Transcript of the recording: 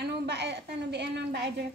Anu bae tanu bi enon bae.